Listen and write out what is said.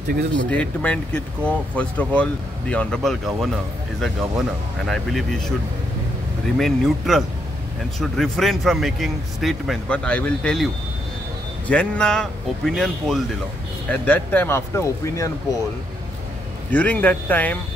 Statement कितको, first of all, the honourable governor is a governor and I believe he should remain neutral and should refrain from making statements. But I will tell you, जेन्ना opinion poll दिलो, at that time, after opinion poll, during that time.